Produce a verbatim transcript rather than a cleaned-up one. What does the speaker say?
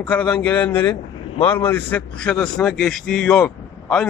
Ankara'dan gelenlerin Marmaris'e Kuşadası'na geçtiği yol. Aynı